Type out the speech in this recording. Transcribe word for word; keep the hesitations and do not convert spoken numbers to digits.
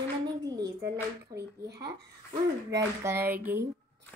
मैंने एक laser light ख़रीदी है, वो रेड कलर की।